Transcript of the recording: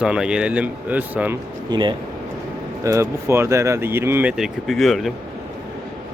Özsan'a gelelim. Özsan yine bu fuarda herhalde 20 metre küpü gördüm.